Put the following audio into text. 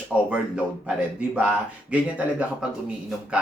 Overload pa rin, di ba? Ganyan talaga kapag umiinom ka.